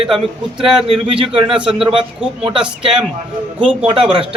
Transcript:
आम्ही कुत्र्या निर्बीजीकरणासंदर्भात खूप मोठा स्कॅम, खूप मोठा भ्रष्टाचार.